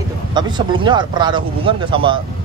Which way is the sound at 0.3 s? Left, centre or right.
Centre.